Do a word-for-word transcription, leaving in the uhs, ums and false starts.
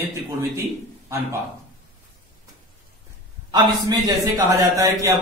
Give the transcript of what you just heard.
त्रिकोणमिति अनुपात। अब इसमें जैसे कहा जाता है कि अब।